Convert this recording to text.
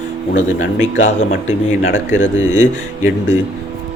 உனது நன்மைக்காக மட்டுமே நடக்கிறது என்று.